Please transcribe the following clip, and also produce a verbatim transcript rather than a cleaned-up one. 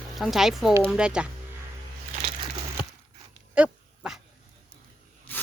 ต้องใช้โฟมด้วยจ้ะ อึ๊บไป